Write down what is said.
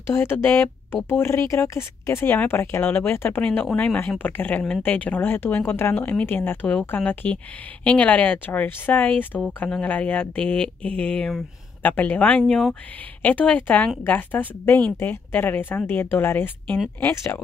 Estos de Pupurri creo que se llame. Por aquí al lado les voy a estar poniendo una imagen porque realmente yo no los estuve encontrando en mi tienda. Estuve buscando aquí en el área de Charge Size, estuve buscando en el área de papel de baño. Estos están, gastas 20, te regresan $10 en extra.